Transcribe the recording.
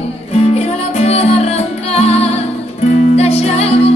Y no la puedo arrancar. Te llevo.